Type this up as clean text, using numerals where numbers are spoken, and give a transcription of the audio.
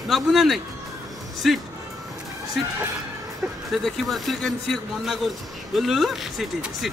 ନବୁ ନା ନାଇଁ? Seat seat. ସେ ଦେଖିପାରୁଥିବେ କେମିତି ସିଏ ମନା କରୁଛି। ବୋଲୁ, ସିଟ୍ ସିଟ୍।